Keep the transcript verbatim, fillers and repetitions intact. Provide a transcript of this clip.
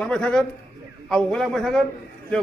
लांबाय थागोन, आवगायलांबाय थागोन। जों।